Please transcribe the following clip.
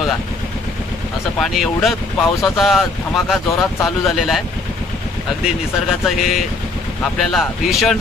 बघा असं पाणी, एवढं पावसाचा धमाका जोरात चालू झालेला आहे. अगदी निसर्गाचं हे आपल्याला भीषण.